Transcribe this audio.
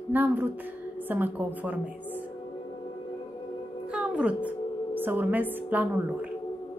N-am vrut să mă conformez. N-am vrut să urmez planul lor.